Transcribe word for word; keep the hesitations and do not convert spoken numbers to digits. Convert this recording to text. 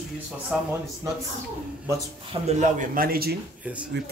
Use for sermon, it's not, but alhamdulillah, we are managing. Yes. We.